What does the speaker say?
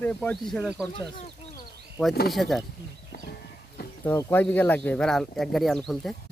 35,000 খরচা আছে। 35,000। তো কয় বিঘা লাগবে এবার এক গাড়ি আলু ফেলতে?